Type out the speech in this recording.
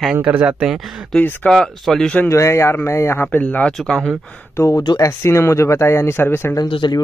Hang कर जाते हैं। तो इसका सॉल्यूशन जो है यार मैं यहाँ पे ला चुका हूँ। तो जो SC ने मुझे बताया यानी सर्विस सेंटर, तो चलिए।